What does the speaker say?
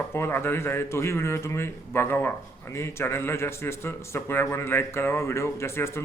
टप्पावर आधारित आहे. तोही व्हिडिओ तुम्ही बघावा आणि चॅनलला जास्तीत जास्त सबस्क्राईब आणि लाईक करावा. व्हिडिओ जास्तीत जास्त.